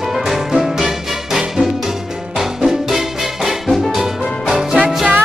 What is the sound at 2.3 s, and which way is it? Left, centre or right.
Music, centre.